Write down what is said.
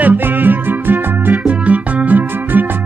De ti.